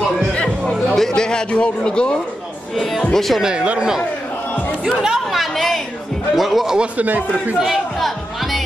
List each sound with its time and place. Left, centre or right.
0.7 s speech: centre
2.7 s speech: centre
3.4 s speech: right
5.3 s a woman's voice: centre
6.8 s speech: right
7.5 s speech: centre